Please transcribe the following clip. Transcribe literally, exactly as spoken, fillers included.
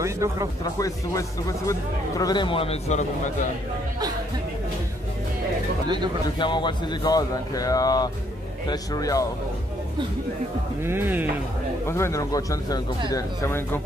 Tra questo, questo, questo, questo, troveremo una mezz'ora per me te. Io giochiamo a qualsiasi cosa, anche a Clash Royale. Mm. Posso prendere un goccio? Siamo in confidenza. Siamo in confidenza.